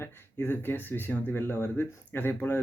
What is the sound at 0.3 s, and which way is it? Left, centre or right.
Speech, left.